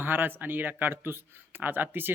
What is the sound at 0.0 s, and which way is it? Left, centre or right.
Speech, right.